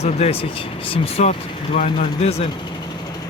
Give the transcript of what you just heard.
За 10 700, 2.0 дизель.